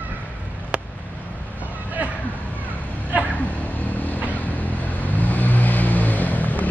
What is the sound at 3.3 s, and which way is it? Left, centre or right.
Vehicle, left.